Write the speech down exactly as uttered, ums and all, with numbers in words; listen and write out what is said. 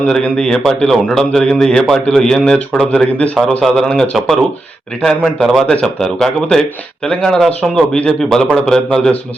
జరిగింది, ఏ పార్టీలో ఉండడం జరిగింది, ఏ పార్టీలో ఏం నేర్చుకోవడం జరిగింది సర్వసాధారణంగా చెప్పరు, రిటైర్మెంట్ తర్వాతే చెప్తారు. కాకపోతే తెలంగాణ రాష్ట్రంలో బీజేపీ బలపడే ప్రయత్నాలు చేస్తున్న.